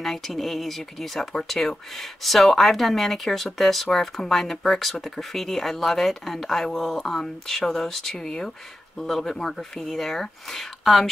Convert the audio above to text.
1980s you could use that for too. So I've done manicures with this where I've combined the bricks with the graffiti. I love it, and I will show those to you. A little bit more graffiti there.